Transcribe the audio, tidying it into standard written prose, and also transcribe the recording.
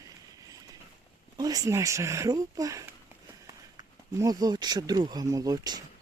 Ось наша група. Молодша, друга молодша.